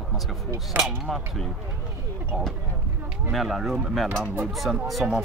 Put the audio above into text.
Att man ska få samma typ av mellanrum mellan woodsen som man